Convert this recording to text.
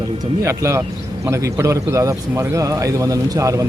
జరుగుతుంది. అట్లా మనకు ఇప్పటివరకు దాదాపు సుమారుగా 500 నుంచి 600.